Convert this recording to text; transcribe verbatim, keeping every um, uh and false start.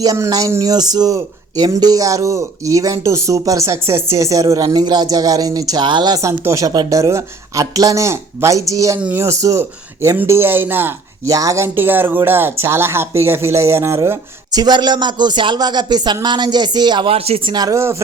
ఎం nine news ఎండి గారు event super success చేశారు. Running రాజా గారిని చాలా సంతోషపడ్డారు. అట్లనే వైజిఎన్ న్యూస్ ఎండి అయిన యాగంటి గారు కూడా చాలా హ్యాపీగా ఫీల్ అయ్యారు. చివరిలో మాకు శాల్వా కప్పి సన్మానం చేసి అవార్డ్స్ ఇచ్చినారు.